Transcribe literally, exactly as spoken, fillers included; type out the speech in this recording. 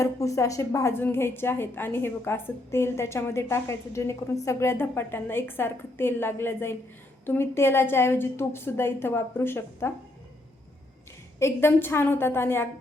खरपूस असे भाजून घ्यायचे आहेत. आणि हे बघा, असं तेल त्याच्यामध्ये टाकायचं जेणेकरून सगळ्या धपाट्यांना एकसारखं तेल लागलं जाईल. तुम्ही तेलाच्या ऐवजी तूपसुद्धा इथं वापरू शकता. एकदम छान होतात आणि.